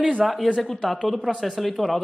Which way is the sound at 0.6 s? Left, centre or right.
Centre.